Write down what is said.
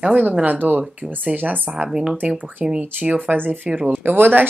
É um iluminador que vocês já sabem, não tenho por que mentir ou fazer firula. Eu vou dar